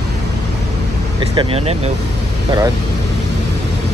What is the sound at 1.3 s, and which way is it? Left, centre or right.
Speech, centre.